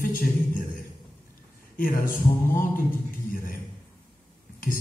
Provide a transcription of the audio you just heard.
Fece ridere. Era il suo modo di dire che.